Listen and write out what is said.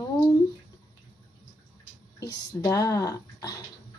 Yung isda.